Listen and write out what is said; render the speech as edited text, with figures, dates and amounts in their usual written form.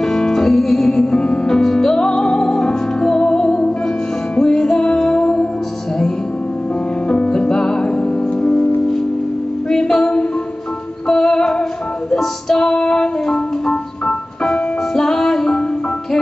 Please don't go without saying goodbye. Remember the starlings flying.